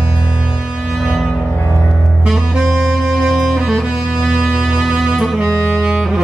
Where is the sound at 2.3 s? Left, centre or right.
Centre.